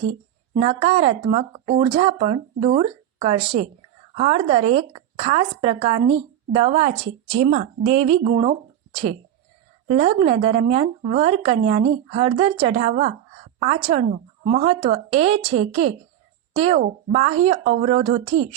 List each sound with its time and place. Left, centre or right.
0.6 s speech: right
9.9 s speech: right